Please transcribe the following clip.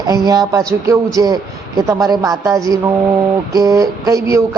અહીંયા પાછું કેવું છે કે તમારે માતાજીનું કે કંઈ બી એવું.